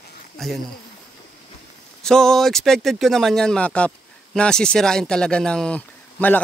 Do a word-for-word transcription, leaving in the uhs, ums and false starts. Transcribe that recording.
Ayun o. So expected ko naman yan mga kap, na sisirain talaga ng malakas.